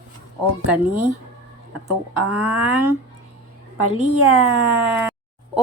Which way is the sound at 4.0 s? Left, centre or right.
Right.